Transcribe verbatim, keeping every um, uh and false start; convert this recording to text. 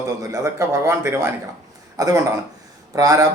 നിർബന്ധമൊന്നുമില്ല. അതൊക്കെ ഭഗവാൻ തീരുമാനിക്കണം. അതുകൊണ്ടാണ് പ്രാരാബ്ധ.